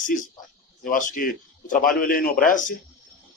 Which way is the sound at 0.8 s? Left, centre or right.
Left.